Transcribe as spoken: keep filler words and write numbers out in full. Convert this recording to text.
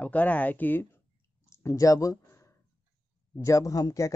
अब कह रहा है कि जब जब हम क्या।